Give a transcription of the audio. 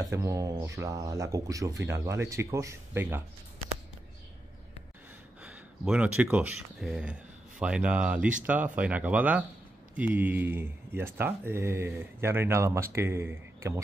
Hacemos la conclusión final, ¿vale, chicos? Venga. Bueno, chicos, faena lista, faena acabada y ya está. Ya no hay nada más que mostrar.